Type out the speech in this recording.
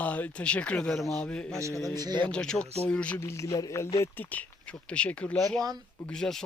Teşekkür ederim abi. Başka da bir şey Bence çok yapamıyoruz. doyurucu bilgiler elde ettik. Çok teşekkürler. Şu an Bu güzel.